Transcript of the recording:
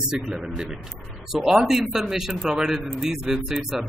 District level limit. So all the information provided in these websites are